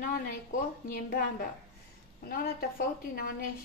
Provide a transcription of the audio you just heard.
Unaona iko nyembamba, unaona tofauti inaonyesha.